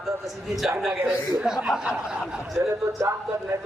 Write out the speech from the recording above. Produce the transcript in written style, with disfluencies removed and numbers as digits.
तशी ती China Galaxy. चले तो चांद तक, नहीं.